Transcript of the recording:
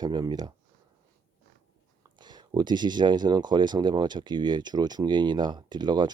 참여합니다. OTC 시장에서는 거래 상대방을 찾기 위해 주로 중개인이나 딜러가.